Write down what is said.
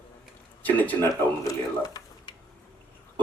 சின்ன சின்ன டவுன்கள் எல்லாம்.